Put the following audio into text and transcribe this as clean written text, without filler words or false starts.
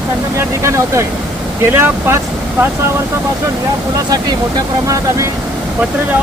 संगम या ठिकाणी होतोय. गेल्या 5-6 वर्षापासून या पुलासाठी मोठ्या प्रमाणात आम्ही पत्र.